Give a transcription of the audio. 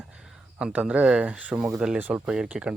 ಅಂತಂದರೆ ಶಿವಮೊಗ್ಗದಲ್ಲಿ ಸ್ವಲ್ಪ ಏರಿಕೆ ಕಂಡು.